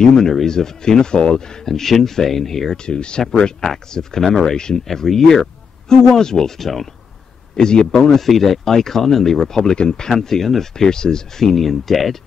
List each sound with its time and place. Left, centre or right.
0.0 s speech: left
1.7 s speech: centre
2.8 s speech: left
4.2 s speech: centre
5.9 s speech: left
8.2 s speech: centre